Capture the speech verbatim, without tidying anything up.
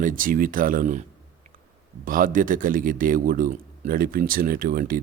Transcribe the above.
జీవితాలను బాధ్యత కలిగి దేవుడు నడిపించినటువంటి.